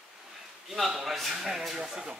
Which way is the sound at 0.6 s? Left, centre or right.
Centre.